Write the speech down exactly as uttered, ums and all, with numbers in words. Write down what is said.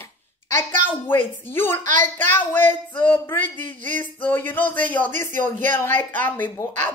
I can't wait. You, I can't wait to bring the gist. So you know, say your this your girl like Amebo.